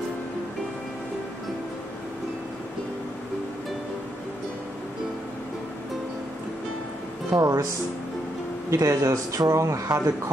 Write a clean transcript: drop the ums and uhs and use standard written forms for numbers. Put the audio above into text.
Fourth, it has a strong hard